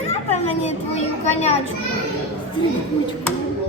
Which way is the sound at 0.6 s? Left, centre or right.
Centre.